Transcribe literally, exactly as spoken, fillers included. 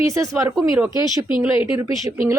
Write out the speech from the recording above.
Pieces వరకు మీరు ఒకే షిప్పింగ్లో, ఎయిటీ రూపీస్ షిప్పింగ్లో.